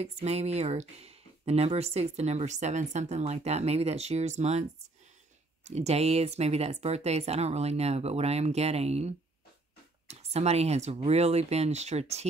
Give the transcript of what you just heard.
Maybe, or the number 6, the number 7, something like that. Maybe that's years, months, days. Maybe that's birthdays. I don't really know. But what I am getting, somebody has really been strategic.